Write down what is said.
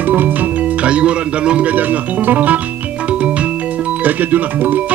Xa yigo ranta non gajaŋa. E ke duna.